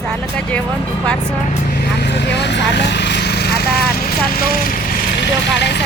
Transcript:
झालं का जेवण दुपारचं? आमचं जेवण झालं. आता आम्ही चाललो व्हिडिओ काढायसाठी.